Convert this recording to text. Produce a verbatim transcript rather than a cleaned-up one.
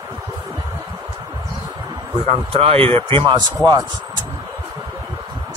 We can try the primal squat.